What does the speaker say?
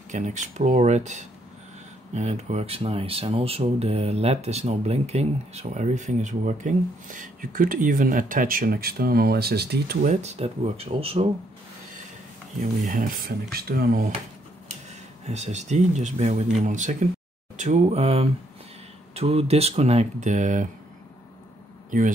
You can explore it and it works nice. And also the LED is now blinking, so everything is working. You could even attach an external SSD to it, that works also. Here we have an external SSD, just bear with me 1 second. To disconnect the